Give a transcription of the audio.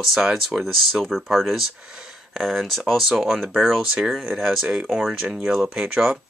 Sides where the silver part is. And also on the barrels here, it has a orange and yellow paint job.